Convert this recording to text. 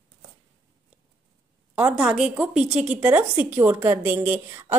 और धागे को पीछे की तरफ सिक्योर कर देंगे।